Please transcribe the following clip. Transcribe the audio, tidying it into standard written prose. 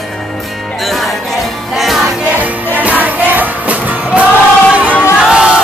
Then I get, then I get, then I get. Oh, you know.